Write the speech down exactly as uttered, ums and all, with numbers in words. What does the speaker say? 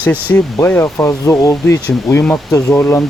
Sesi bayağı fazla olduğu için uyumakta zorlandım.